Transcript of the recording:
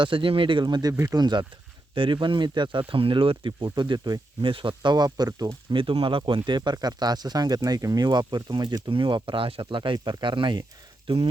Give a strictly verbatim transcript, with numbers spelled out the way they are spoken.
सहजासहजी मेडिकलमध्ये भेटून जात. तरी पण मी त्याचा थंबनेलवरती फोटो देतो आहे. मी स्वतः वापरतो. मी तुम्हाला कोणत्याही प्रकारचा असं सांगत नाही की मी वापरतो म्हणजे तुम्ही वापरा, अशातला काही प्रकार नाही. तुम्ही.